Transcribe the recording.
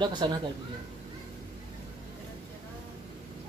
Ke sana tadi ya.